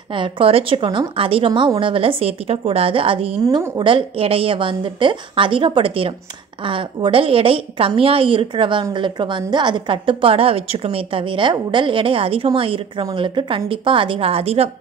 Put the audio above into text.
குறைச்சிக்கணும். அதிகமாக உணவில் சேர்த்திக்க கூடாது. அது இன்னும் உடல் எடையை வந்துட்டு அதிகப்படுத்திடும். உடல் எடை கம்மியாக இருக்கிறவங்களுக்கு வந்து அது கட்டுப்பாடாக வச்சுக்குமே தவிர உடல் எடை அதிகமாக இருக்கிறவங்களுக்கு கண்டிப்பாக அதிக அதிக.